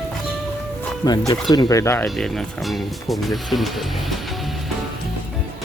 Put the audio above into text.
เหมือนจะขึ้นไปได้เดี๋ยวนะครับ ผมจะขึ้นไป